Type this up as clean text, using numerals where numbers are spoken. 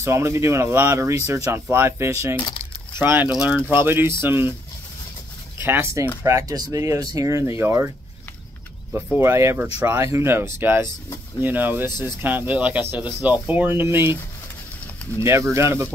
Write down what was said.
So I'm going to be doing a lot of research on fly fishing, trying to learn, probably do some casting practice videos here in the yard before I ever try. Who knows, guys? You know, this is kind of, like I said, this is all foreign to me. Never done it before.